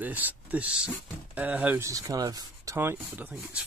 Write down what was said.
This air hose is kind of tight, but I think it's